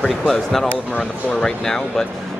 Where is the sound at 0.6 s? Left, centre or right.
Left.